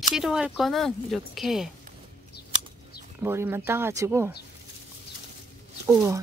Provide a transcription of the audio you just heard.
싫어할 거는 이렇게 머리만 따가지고, 우와.